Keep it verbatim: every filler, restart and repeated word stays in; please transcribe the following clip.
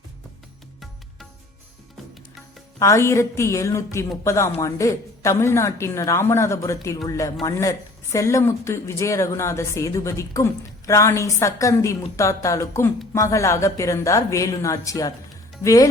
ஆயிரத்தி எழுநூத்தி முப்பதாம் ஆண்டு தமிழ்நாட்டின் ராமநாதபுரத்தில் உள்ள மன்னர் செல்லமுத்து விஜயரகுநாத சேதுபதிக்கும் ராணி சக்கந்தி முத்தாத்தாளுக்கும் மகளாக பிறந்தார் வேலு நாச்சியார். வேலு.